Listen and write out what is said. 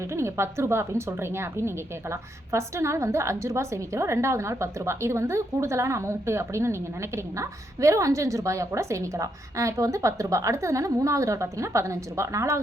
நீங்கள் 10 ரூபா அப்படின்னு சொல்கிறீங்க அப்படின்னு நீங்கள் கேட்கலாம். ஃபஸ்ட்டு நாள் வந்து 5 ரூபா சேமிக்கிறோம், ரெண்டாவது நாள் 10 ரூபா. இது வந்து கூடுதலான அமௌண்ட்டு அப்படின்னு நீங்கள் நினைக்கிறீங்கன்னா வெறும் 5 5 ரூபாயாக கூட சேமிக்கலாம். இப்போ வந்து 10 ரூபா. அடுத்தது நாள் மூணாவது நாள் பார்த்தீங்கன்னா 15 ரூபா, நாலாவது.